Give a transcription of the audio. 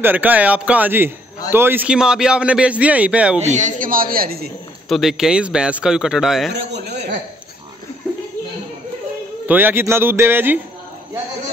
घर का है आपका? हाँ जी। तो इसकी माँ भी आपने बेच दिया, यहीं पे है वो भी? इसकी माँ भी आ रही जी। तो देखें इस भैंस का भी कटड़ा है। तो यह कितना दूध देवे जी?